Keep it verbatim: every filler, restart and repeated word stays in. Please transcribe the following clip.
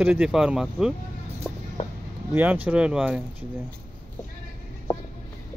uch D format bu. Bu ham chiroyli variant juda.